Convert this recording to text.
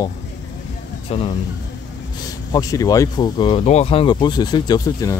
저는 확실히 와이프 그 농악하는 걸 볼 수 있을지 없을지는.